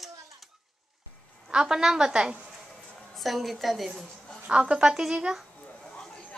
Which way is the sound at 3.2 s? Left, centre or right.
Centre.